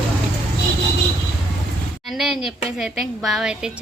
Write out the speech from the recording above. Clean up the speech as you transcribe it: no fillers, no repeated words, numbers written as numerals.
Sunday అని చెప్పేసి అయితే ఇంక బావ అయితే.